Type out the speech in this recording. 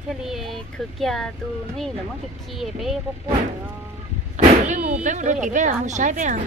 Thế thì cứ kia tu này là mất cái kia bé có qua rồi. Bé mù đôi tí bé là mù sai bé à.